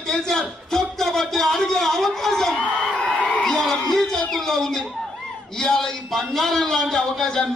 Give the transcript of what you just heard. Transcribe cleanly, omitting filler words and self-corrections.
కేసీఆర్ చొక్కా బట్టి అడిగే అవకాశం ఇవాళ మీ చేతుల్లో ఉంది. ఇవాళ ఈ బంగారం లాంటి అవకాశాన్ని.